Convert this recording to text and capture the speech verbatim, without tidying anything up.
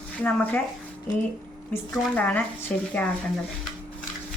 നമുക്ക് ഈ വിസ്ക് കൊണ്ടാണ് ശരിക്കും ആക്കേണ്ടത്.